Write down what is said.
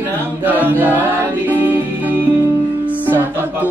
Nanggagaling sa.